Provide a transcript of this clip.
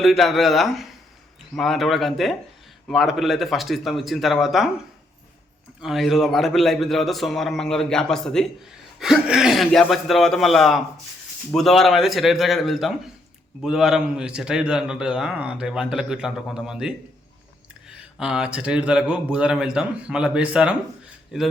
ఇట్లా అంటారు కదా, మా దాంట్లో కూడా అంతే. వాడపిల్లలు అయితే ఫస్ట్ ఇస్తాం. ఇచ్చిన తర్వాత ఈరోజు వాడపిల్లలు అయిపోయిన తర్వాత సోమవారం మంగళవారం గ్యాప్ వస్తుంది. గ్యాప్ వచ్చిన తర్వాత మళ్ళీ బుధవారం అయితే చెట్ట వెళ్తాం. బుధవారం చెట్ట అంటారు కదా, అంటే వంటలకు ఇట్లా అంటారు కొంతమంది. చెట్ట బుధవారం వెళ్తాం. మళ్ళీ బేస్తారం.